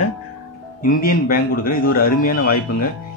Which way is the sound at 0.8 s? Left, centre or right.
Left.